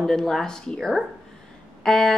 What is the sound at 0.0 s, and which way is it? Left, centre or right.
A woman's voice, centre.